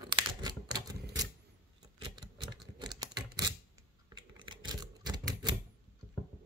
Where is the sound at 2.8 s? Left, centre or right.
Centre.